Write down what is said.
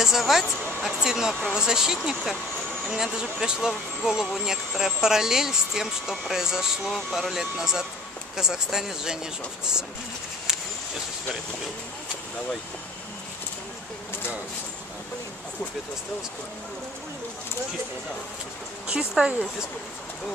Реализовать активного правозащитника. И мне даже пришло в голову некоторая параллель с тем, что произошло пару лет назад в Казахстане с Женей Жовтисом. Сейчас я сигарету беру. Давай. Да. А кофе это осталось? Чисто, да. Чисто есть.